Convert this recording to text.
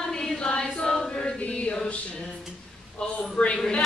Lies over the ocean. Oh, bring